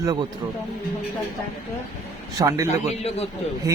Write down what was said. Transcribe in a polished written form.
গোত্র। শাণ্ডিল্য গোত্র। গোত্র।